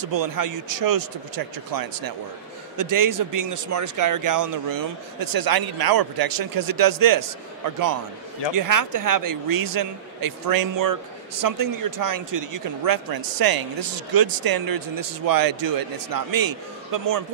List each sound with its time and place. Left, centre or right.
0.0 s speech: right
8.5 s speech: right